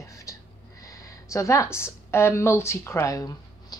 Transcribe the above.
So that's a multichrome.